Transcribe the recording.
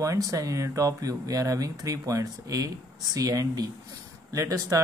Points, and in a top view we are having 3 points A, C and D. Let us start.